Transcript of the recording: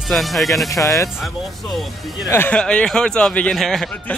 Are you gonna try it? I'm also a beginner. Are you also a beginner?